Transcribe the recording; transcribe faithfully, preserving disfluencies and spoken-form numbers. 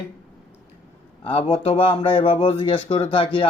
অথবা আমরা এভাবেও জিজ্ঞেস করে থাকি।